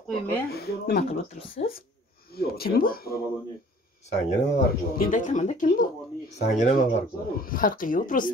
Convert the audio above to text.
Qo'ymay. Nima qilib o'tiribsiz? Kim bu? Sanga nima farqi bor? Endi aytamanda, kim bu? Sanga nima farqi bor? Farqi yo'q, просто.